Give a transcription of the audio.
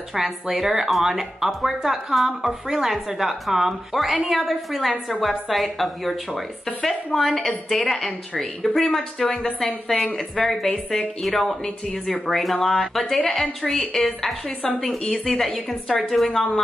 Translator on Upwork.com or Freelancer.com or any other freelancer website of your choice. The fifth one is data entry. You're pretty much doing the same thing. It's very basic. You don't need to use your brain a lot. But data entry is actually something easy that you can start doing online.